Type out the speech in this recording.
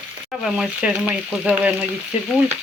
Ставимо ще жменьку зеленої цибульки.